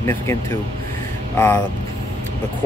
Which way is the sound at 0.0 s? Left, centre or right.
Centre.